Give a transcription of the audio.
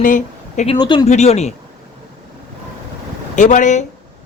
একটি নতুন ভিডিও নিয়ে। এবারে।